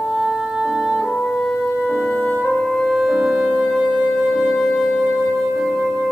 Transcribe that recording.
(no speech)